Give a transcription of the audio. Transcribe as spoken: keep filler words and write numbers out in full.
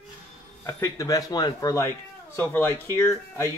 I picked the best one for like, so for like here, I